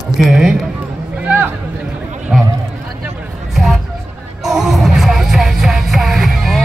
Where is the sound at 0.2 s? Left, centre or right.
Centre.